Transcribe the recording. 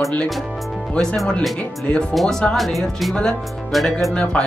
Model එක. OSI model එකේ layer 4 සහ layer 3 වල වැඩ කරන.